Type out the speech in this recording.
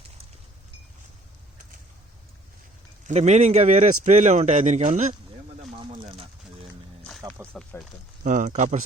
అంటే మెయిన్ ఇంకా వేరే స్ప్రేలు ఉంటాయా దీనికి ఏమన్నా? ఏమన్నా మామూలేనా, ఏమి copper sulphite. Copper.